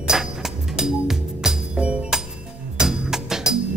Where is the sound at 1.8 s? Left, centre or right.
Right.